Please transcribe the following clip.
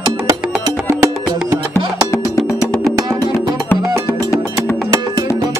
(no speech)